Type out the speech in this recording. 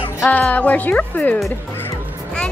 Where's your food?